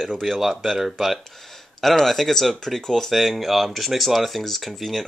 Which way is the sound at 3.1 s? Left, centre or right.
Centre.